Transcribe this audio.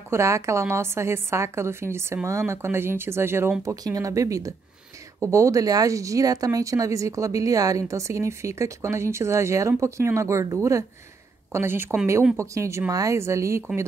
Curar aquela nossa ressaca do fim de semana, quando a gente exagerou um pouquinho na bebida. O boldo, ele age diretamente na vesícula biliar, então significa que quando a gente exagera um pouquinho na gordura, quando a gente comeu um pouquinho demais ali, comida